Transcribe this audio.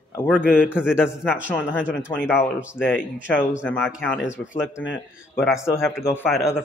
We're good because it's not showing the $120 that you chose and my account is reflecting it, but I still have to go fight other.